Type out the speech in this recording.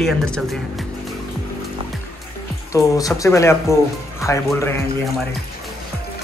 अंदर चलते हैं। तो सबसे पहले आपको हाय बोल रहे हैं ये हमारे।